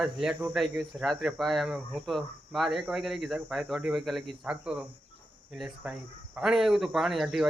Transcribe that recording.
Late ઉઠાઈ ગયું છે રાત્રે. ભાઈ, અમે હું તો 12-1 વાગ્યા લગી જાગ, ભાઈ તો 2:30 વાગ્યા લગી જાગતો હતો. નિલેશભાઈ, પાણી આવ્યું હતું, પાણી 2:30.